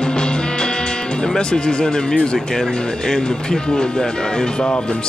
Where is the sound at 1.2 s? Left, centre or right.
Centre.